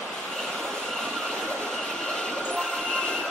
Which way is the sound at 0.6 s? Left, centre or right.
Centre.